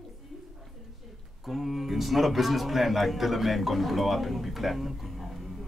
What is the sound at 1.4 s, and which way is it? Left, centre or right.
A man's voice, centre.